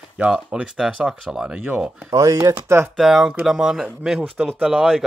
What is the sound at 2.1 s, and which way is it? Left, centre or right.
Speech, right.